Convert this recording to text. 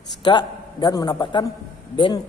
Skak dan mendapatkan.